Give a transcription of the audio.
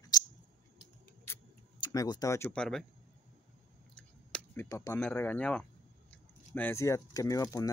Me gustaba chupar, ¿ve? Mi papá me regañaba. Me decía que me iba a poner.